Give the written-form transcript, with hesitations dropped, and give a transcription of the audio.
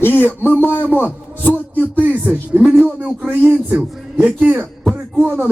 І ми маємо сотні тисяч і мільйони українців, які переконані.